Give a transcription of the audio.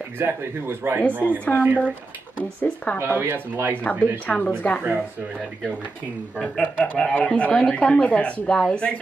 Exactly who was right and wrong This is Tombo. This is Papa. Well, we had some licensing How big Tombo's issues with the gotten. Crown, so we had to go with King Burger. He's going to come with us, you guys. Thanks.